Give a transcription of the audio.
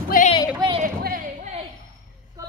Way, way, way, way.